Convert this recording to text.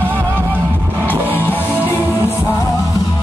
คนแผ่นดินอีสาน